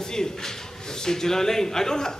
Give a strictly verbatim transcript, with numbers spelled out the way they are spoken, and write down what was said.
Kathir, Tafsir Jalalain. I don't have.